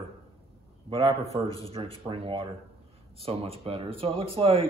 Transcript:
But I prefer to just drink spring water. So much better. So it looks like